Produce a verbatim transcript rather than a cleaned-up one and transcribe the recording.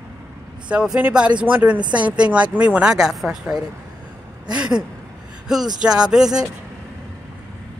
So if anybody's wondering the same thing like me when I got frustrated, whose job is it?